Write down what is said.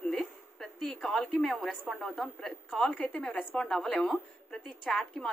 ప్రతి కాల్కి మేము రెస్పాండ్ అవుతాం. కాల్కి అయితే మేము రెస్పాండ్ అవ్వలేము. ప్రతి చాట్కి.